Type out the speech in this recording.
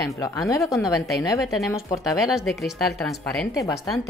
Ejemplo, a 9,99 tenemos portavelas de cristal transparente bastante